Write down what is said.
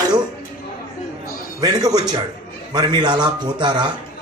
వెనుకకు వచ్చాడు. మరి మీరు అలా పోతారా?